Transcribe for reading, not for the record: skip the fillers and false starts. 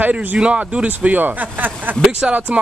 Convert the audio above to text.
Haters, you know I do this for y'all. Big shout out to my